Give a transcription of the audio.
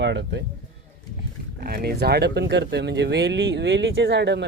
वाढवतोय आणि झाडं पण करतोय, म्हणजे वेलीचे झाडं.